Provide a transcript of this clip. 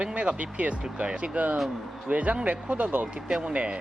500Mbps일 거예요. 지금 외장 레코더가 없기 때문에.